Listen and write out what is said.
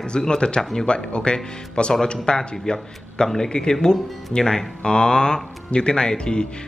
Giữ nó thật chặt như vậy, ok. Và sau đó chúng ta chỉ việc cầm lấy cái bút như này, đó, như thế này thì.